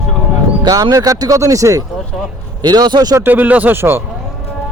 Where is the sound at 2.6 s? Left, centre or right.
Right.